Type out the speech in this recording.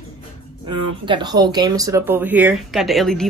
Got the whole gaming set up over here. Got the LED